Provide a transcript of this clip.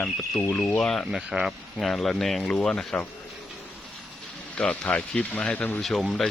านประตูรั้วนะครับ งานระแนงรั้วนะครับ ก็ถ่ายคลิปมาให้ท่านผู้ชมได้